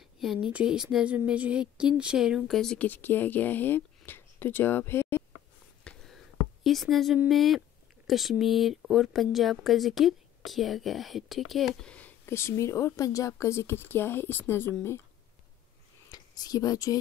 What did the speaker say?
यानी जो है इस नज़्म में जो है किन शहरों का जिक्र किया गया है? तो जवाब है इस नज़्म में कश्मीर और पंजाब का जिक्र किया गया है। ठीक है, कश्मीर और पंजाब का जिक्र किया है इस नज़्म में। इसके बाद जो है।